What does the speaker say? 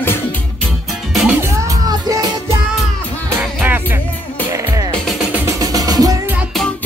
Love till you die. Fantastic. Yeah. Play that funky.